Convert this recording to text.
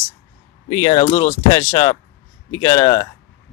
We got a little pet shop. We got a.